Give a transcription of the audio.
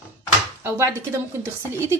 أو بعد كده ممكن تغسلي إيدك.